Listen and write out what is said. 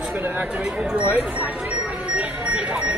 Just going to activate your droid.